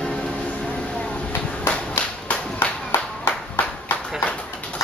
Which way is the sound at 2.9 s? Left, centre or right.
Left.